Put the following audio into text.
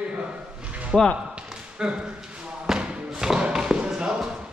What?